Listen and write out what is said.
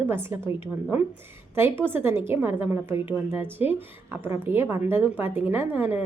பஸ்ஸில் போயிட்டு வந்தோம். தைப்பூசத்தன்னைக்கே மருதமலை போயிட்டு வந்தாச்சு. அப்புறம் அப்படியே வந்ததும் பார்த்திங்கன்னா நான்.